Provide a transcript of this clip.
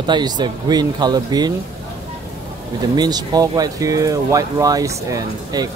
That is the green color bean with the minced pork right here, white rice and egg.